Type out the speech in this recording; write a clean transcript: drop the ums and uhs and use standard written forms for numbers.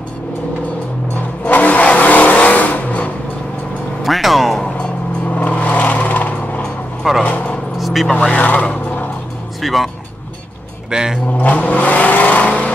Hold up. Speed bump right here. Hold up. Speed bump. Then.